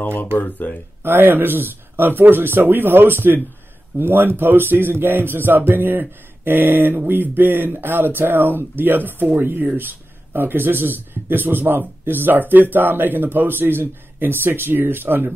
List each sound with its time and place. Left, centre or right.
0.0 s speech: left
1.0 s speech: right